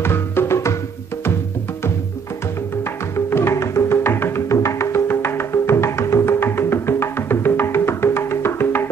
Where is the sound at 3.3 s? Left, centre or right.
Left.